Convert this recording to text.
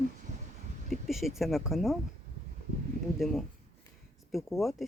Підпишіться на канал, будемо спілкуватися.